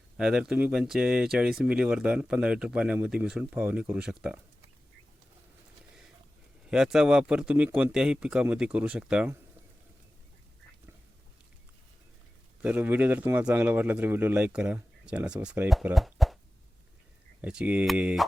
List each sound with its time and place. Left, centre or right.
0.2 s speech: centre
6.7 s speech: centre
12.6 s a man's voice: centre
17.4 s speech: centre